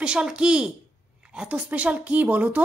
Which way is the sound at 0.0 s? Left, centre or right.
Centre.